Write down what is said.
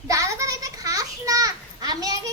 দাঁড়া দাঁড়া, এটা খাস না, আমি আগে।